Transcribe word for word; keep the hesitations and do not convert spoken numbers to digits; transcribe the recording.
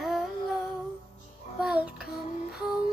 Hello, welcome home.